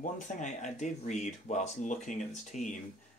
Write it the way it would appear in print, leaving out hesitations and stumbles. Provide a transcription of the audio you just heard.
One thing I did read whilst looking at this team